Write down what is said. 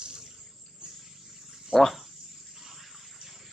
Ủa?